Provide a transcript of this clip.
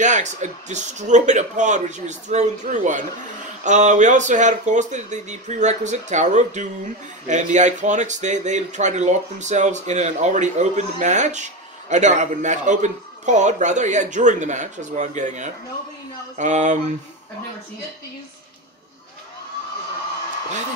Jax destroyed a pod when she was thrown through one. We also had, of course, the prerequisite Tower of Doom, and the Iconics. They tried to lock themselves in an already opened match. Not open match, open pod, rather. Yeah, during the match is what I'm getting at. Nobody knows. I've never seen it. These. Why are they